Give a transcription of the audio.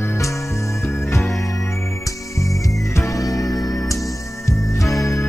(no speech)